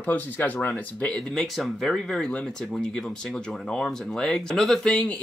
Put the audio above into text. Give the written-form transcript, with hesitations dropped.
Pose these guys around. It makes them very, very limited when you give them single jointed arms and legs. Another thing